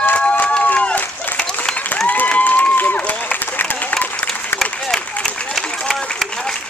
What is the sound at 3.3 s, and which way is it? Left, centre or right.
Applause, left.